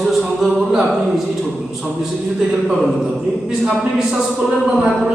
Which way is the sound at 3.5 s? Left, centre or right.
Centre.